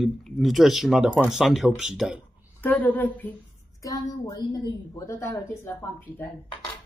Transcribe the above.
你最起码得换3条皮带。对对对，刚刚我那个雨博的待会就是来换皮带的。